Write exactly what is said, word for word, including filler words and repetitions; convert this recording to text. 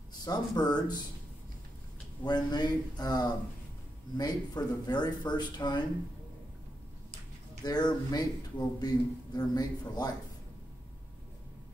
Some birds, when they uh, mate for the very first time, their mate will be their mate for life.